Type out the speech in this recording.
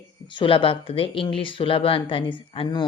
ಸುಲಭ ಆಗ್ತದೆ. ಇಂಗ್ಲೀಷ್ ಸುಲಭ ಅಂತ ಅನ್ನುವ.